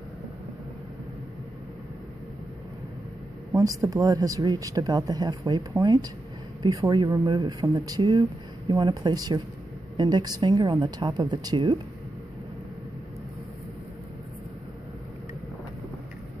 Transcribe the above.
Once the blood has reached about the halfway point, before you remove it from the tube, you want to place your index finger on the top of the tube.